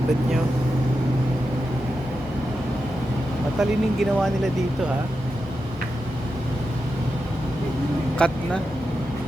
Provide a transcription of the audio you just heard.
Nyo. Matalino yung ginawa nila dito, ha. Cut na.